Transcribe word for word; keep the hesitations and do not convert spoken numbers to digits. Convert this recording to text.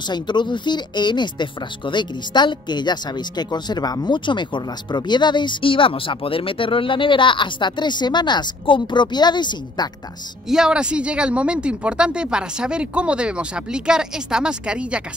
A introducir en este frasco de cristal, que ya sabéis que conserva mucho mejor las propiedades, y vamos a poder meterlo en la nevera hasta tres semanas con propiedades intactas. Y ahora sí llega el momento importante para saber cómo debemos aplicar esta mascarilla casera.